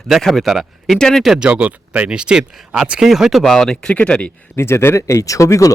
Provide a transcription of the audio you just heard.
দেখাবে তারা। ইন্টারনেটের জগৎ, তাই নিশ্চিত আজকেই হয়তো বা অনেক ক্রিকেটারই নিজেদের এই ছবিগুলো।